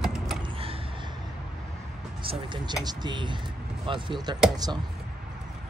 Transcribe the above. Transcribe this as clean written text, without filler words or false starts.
So we can change the oil filter also.